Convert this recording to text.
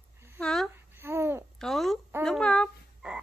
Hả? Ừ, đúng không?